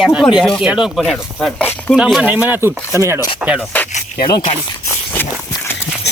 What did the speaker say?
હેડો પણ હેડો હેડો. તમે નહીં મનાતું, તમે હેડો હેડો હેડો ને ખાલી.